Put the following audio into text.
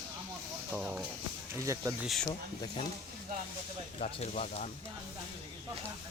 তো এই যে একটা দৃশ্য দেখেন, গাছের বাগান।